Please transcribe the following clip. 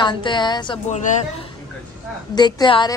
जानते हैं, सब बोल रहे हैं, देखते आ रहे।